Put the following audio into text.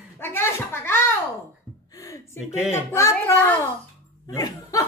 ¿La que has apagado? ¿De qué? 54. Yo.